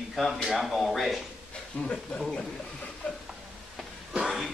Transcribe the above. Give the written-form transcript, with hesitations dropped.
You come here, I'm going to arrest you. You